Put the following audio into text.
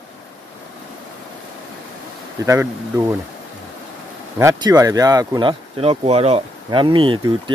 ဒီတၢ်ကဒိန့ၣ် ငါထိပါတယ်ဗျာ အခုနော်။ ကျွန်တော်ကိုကတော့ ငါမိသူတ